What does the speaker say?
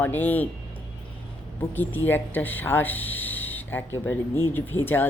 অনেক প্রকৃতির একটা শ্বাস, একেবারে নির্ভেজাল।